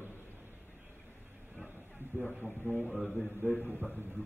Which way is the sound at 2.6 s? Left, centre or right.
Right.